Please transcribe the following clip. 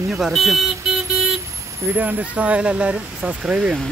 കുഞ്ഞു പരസ്യം. വീഡിയോ കണ്ട് ഇഷ്ടമായാൽ എല്ലാവരും സബ്സ്ക്രൈബ് ചെയ്യണം.